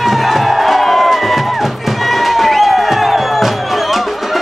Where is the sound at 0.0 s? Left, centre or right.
Centre.